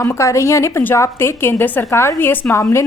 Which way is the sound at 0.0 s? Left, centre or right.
Left.